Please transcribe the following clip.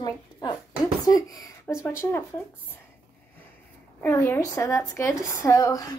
Oh, oops. I was watching Netflix earlier, so that's good. So